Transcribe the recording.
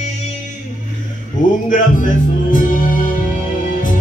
Un gran beso.